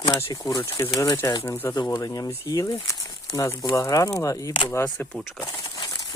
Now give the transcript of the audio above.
Наші курочки з величезним задоволенням з'їли. У нас була гранула і була сипучка.